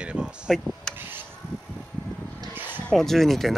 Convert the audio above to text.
入れます。はい。あ、12.7。